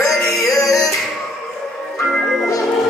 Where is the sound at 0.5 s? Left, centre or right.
Left.